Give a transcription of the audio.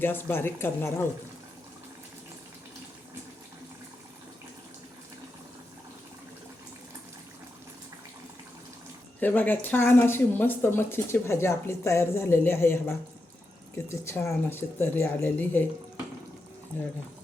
Gas बारीक करणार आहोत. हे बघा, छान अशी मस्त मच्छीची भाजी आपली तयार झालेली आहे. हवा किती छान अशी तरी आलेली आहे. हे बघा.